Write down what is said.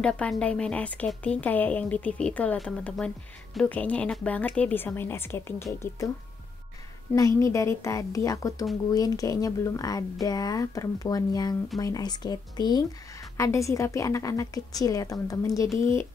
Udah pandai main ice skating kayak yang di TV itu loh teman-teman. Duh, kayaknya enak banget ya bisa main ice skating kayak gitu. Nah, ini dari tadi aku tungguin kayaknya belum ada perempuan yang main ice skating. Ada sih tapi anak-anak kecil ya teman-teman. Jadi